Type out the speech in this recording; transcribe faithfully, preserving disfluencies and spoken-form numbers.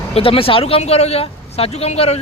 તો તમે સારું કામ કરો છો, સાચું કામ કરો છો.